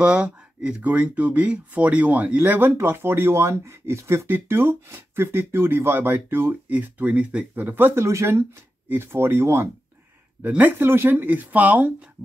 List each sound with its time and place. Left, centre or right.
0.0 s speech: centre
7.6 s speech: right
10.4 s speech: right